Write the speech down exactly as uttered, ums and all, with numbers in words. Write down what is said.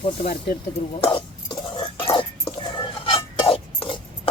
போட்டு வறுத்து எடுத்துக்கிடுவோம்.